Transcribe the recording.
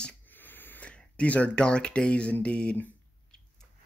These are dark days indeed.